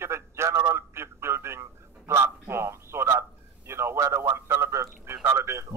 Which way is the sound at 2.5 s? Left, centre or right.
Right.